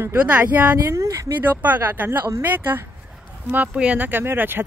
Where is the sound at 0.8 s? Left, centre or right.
Right.